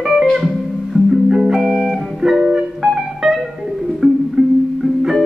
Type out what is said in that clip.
(no speech)